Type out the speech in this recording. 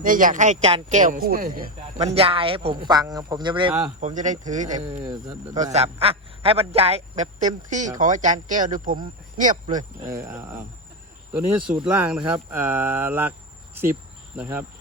นี่อยากให้อาจารย์แก้วพูดบรรยายให้ผมฟัง ผมจะไม่ได้ อ่ะ ผมจะได้ถือแต่ เออ โทรศัพท์อ่ะให้บรรยายแบบเต็มที่ของอาจารย์แก้วด้วยผมเงียบเลย เออเอาตัวนี้สูตรล่างนะครับหลัก10นะครับ